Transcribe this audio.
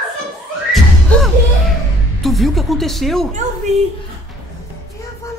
Tu viu o que aconteceu? Eu vi.